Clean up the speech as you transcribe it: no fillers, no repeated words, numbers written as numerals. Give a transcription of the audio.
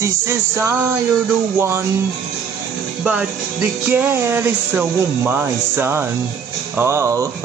She says you're the one, but the girl is so my son. Oh.